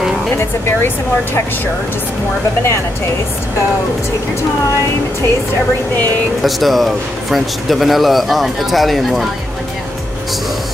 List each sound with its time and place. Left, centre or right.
0.4 s speech: left
6.4 s a man's voice: centre